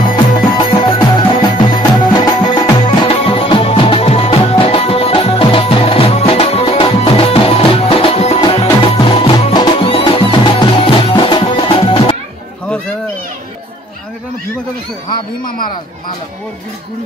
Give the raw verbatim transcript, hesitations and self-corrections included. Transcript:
हाँ, भीमा महाराज मालक।